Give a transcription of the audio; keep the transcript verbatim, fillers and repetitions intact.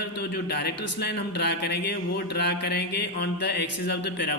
तो जो directrix line हम ड्रा करेंगे वो ड्रा करेंगे on the axis of the parabola.